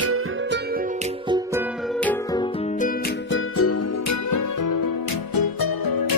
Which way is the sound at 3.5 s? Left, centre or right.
Left.